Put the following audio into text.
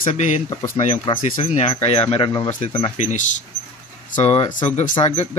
Sabihin, tapos na yung process niya, kaya merong lumabas dito na finish. So sa